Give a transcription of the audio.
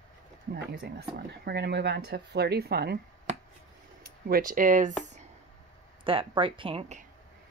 I'm not using this one. We're going to move on to Flirty Fun, which is that bright pink.